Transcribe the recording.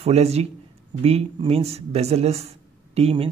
Full HD, B means bezel-less, T means